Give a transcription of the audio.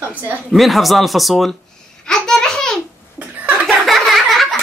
مين حفظان الفصول؟ عبد الرحيم.